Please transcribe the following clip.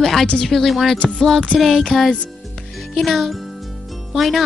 I just really wanted to vlog today because, you know, why not?